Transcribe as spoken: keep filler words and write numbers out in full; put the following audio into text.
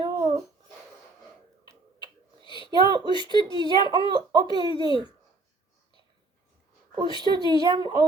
Yok. Ya uçtu diyeceğim ama o peri değil. Uçtu diyeceğim o.